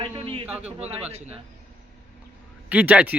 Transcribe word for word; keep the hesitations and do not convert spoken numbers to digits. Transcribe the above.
কাউকে বলতে পারছি না। কি চাইছি?